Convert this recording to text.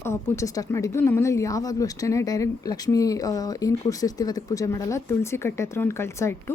ಪೂಜೆ ಸ್ಟಾರ್ಟ್ ಮಾಡಿದ್ದು. ನಮ್ಮನೇಲಿ ಯಾವಾಗಲೂ ಅಷ್ಟೇ, ಡೈರೆಕ್ಟ್ ಲಕ್ಷ್ಮಿ ಏನು ಕೂರಿಸಿರ್ತೀವಿ ಅದಕ್ಕೆ ಪೂಜೆ ಮಾಡಲ್ಲ. ತುಳಸಿ ಕಟ್ಟೆ ಹತ್ರ ಒಂದು ಕಳಸ ಇಟ್ಟು.